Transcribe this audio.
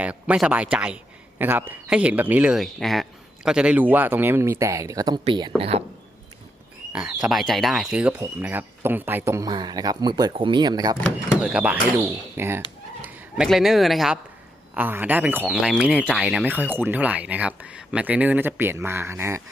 ไม่สบายใจนะครับ ให้เห็นแบบนี้เลยนะฮะก็จะได้รู้ว่าตรงนี้มันมีแตกเดี๋ยวก็ต้องเปลี่ยนนะครับ สบายใจได้ซื้อกับผมนะครับ ตรงไปตรงมานะครับ มือเปิดโครเมียมนะครับ เปิดกระบะให้ดูนะฮะ แม็กเลเนอร์นะครับ ได้เป็นของอะไรไม่แน่ใจนะไม่ค่อยคุ้นเท่าไหร่นะครับแม็กเลเนอร์น่าจะเปลี่ยนมานะฮะ